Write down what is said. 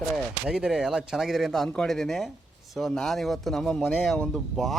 ಹೇಗಿದ್ದೀರಿ? ಎಲ್ಲ ಚೆನ್ನಾಗಿದ್ದೀರಿ ಅಂತ ಅಂದ್ಕೊಂಡಿದ್ದೀನಿ. ಸೊ ನಾನಿವತ್ತು ನಮ್ಮ ಮನೆಯ ಒಂದು.